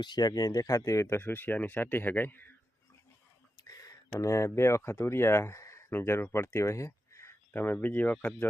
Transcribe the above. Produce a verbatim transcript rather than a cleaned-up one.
સુસિયા ક્યાંય દેખાતી હોય તો સુસિયાની છાંટી શકાય. અને બે વખત ઉરિયાની જરૂર પડતી હોય છે. તમે બીજી વખત જો.